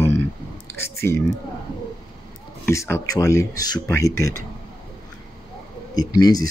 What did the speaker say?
steam is actually superheated. It means the